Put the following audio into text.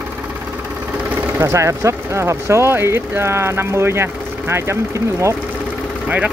Và xài hộp số iX50 nha, 2.91, máy rất.